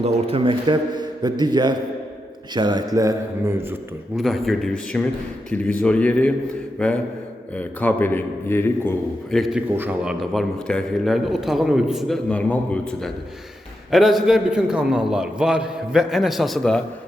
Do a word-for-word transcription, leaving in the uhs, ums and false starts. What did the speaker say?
Orta məktəb və digər şəraitlər mövcuddur. Burada gördüyünüz kimi televizor yeri və e, kabelin yeri qoyulub. Elektrik qovşaqları da var müxtəlif yerlərdə. Otağın ölçüsü də normal ölçüdədir. Ərazidə bütün kommunallar var və ən əsası da.